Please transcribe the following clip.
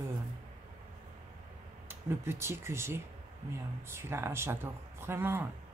Le petit que j'ai. Mais celui-là, j'adore. Vraiment.